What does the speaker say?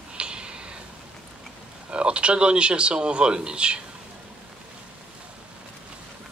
Od czego oni się chcą uwolnić?